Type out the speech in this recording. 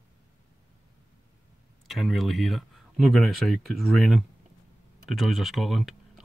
Can't really hear it. I'm not going outside because it's raining. The joys of Scotland.